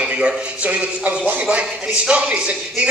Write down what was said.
New York. So I was walking by, and he stopped me. He said, he